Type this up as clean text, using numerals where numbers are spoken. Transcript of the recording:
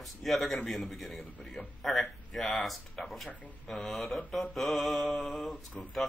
Yeah, they're going to be in the beginning of the video. Okay, just double checking. Let's go.